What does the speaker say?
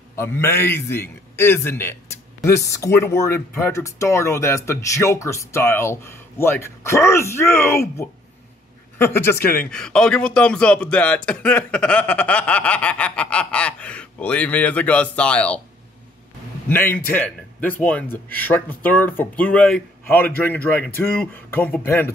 Amazing, isn't it? This Squidward and Patrick Star known as the Joker style, like, curse you! Just kidding. I'll give a thumbs up at that. Believe me, it's a good style. Name 10. This one's Shrek the Third for Blu-ray, How to Train Your Dragon 2, Kung Fu Panda.